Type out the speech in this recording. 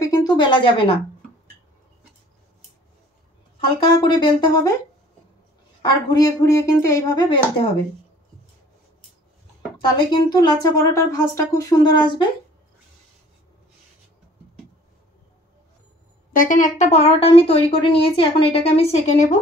কিন্তু বেলা যাবে না, হালকা করে বেলতে হবে আর ঘুরিয়ে ঘুরিয়ে কিন্তু এইভাবে বেলতে হবে, তাহলে কিন্তু লাচ্ছা পরোটার ভাঁজটা খুব সুন্দর আসবে। দেখেন একটা পরোটা আমি তৈরি করে নিয়েছি। এখন এটাকে আমি সেঁকে নেব।